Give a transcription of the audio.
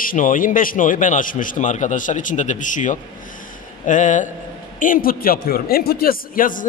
No, 25 no'yu ben açmıştım arkadaşlar. İçinde de bir şey yok. Input yapıyorum. Input yaz.